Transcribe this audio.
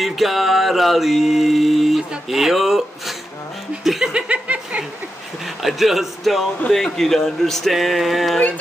Got Ali. Yo. I just don't think you'd understand.